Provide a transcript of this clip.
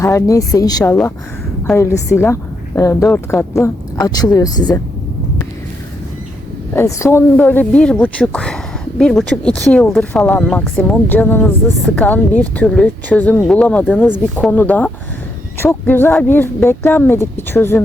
Her neyse inşallah hayırlısıyla 4 katlı açılıyor size. Son böyle 1,5, 2 yıldır falan maksimum canınızı sıkan, bir türlü çözüm bulamadığınız bir konuda çok güzel bir beklenmedik bir çözüm.